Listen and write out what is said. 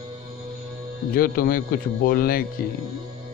जो तुम्हें कुछ बोलने की।